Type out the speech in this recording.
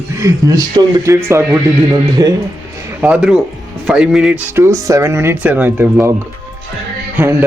ಎಷ್ಟೊಂದು ಕ್ಲಿಪ್ಸ್ ಹಾಕ್ಬಿಟ್ಟಿದ್ದೀನಿ ಅಂದರೆ, ಆದರೂ 5 minutes to 7 minutes ಏನೋ ಐತೆ ವ್ಲಾಗ್. ಆ್ಯಂಡ್.